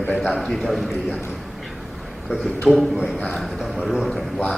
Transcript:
ไปตามที่ท่านรัฐมนตรีอยากเห็น ก็คือทุกหน่วยงานจะต้องมาร่วมกันวาง